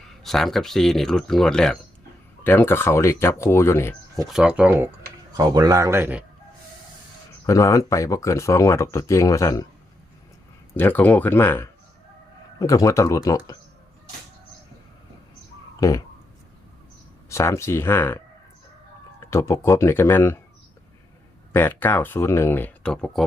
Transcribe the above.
3กับ4นี่หลุดเป็นงวดแรก แต่มันก็เข้าเลขจับคู่อยู่นี่6226เข้าบนล่างเลยนี่ เพิ่นว่ามันไปบ่เกินสองงวดดอกตัวเก่งว่าซั่น เดี๋ยวก็โง่ขึ้นมา มันก็หัวตะหลุดเนาะ นี่3 4 5ตัวประกบนี่ก็แม่น8901นี่ ตัวประกบ